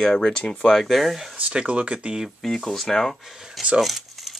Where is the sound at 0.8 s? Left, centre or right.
Centre.